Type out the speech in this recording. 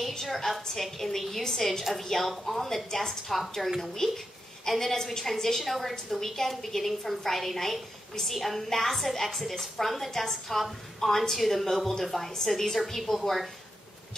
Major uptick in the usage of Yelp on the desktop during the week. And then as we transition over to the weekend, beginning from Friday night, we see a massive exodus from the desktop onto the mobile device. So these are people who are